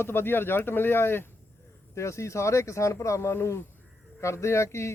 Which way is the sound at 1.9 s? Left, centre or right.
Left.